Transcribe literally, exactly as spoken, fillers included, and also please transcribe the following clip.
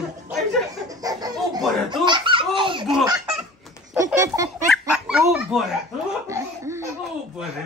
ઊભો રે તું, ઊભો ઊભો રે તું, ઊભો રે.